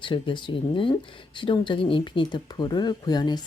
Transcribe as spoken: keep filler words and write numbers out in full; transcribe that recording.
즐길 수 있는 실용적인 infinity pool을 구현했습니다.